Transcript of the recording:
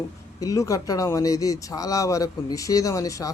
ఇల్లు కట్టడం అనేది చాలా వరకు నిషేధం అని.